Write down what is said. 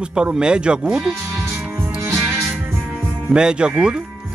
Para o médio agudo. Médio agudo.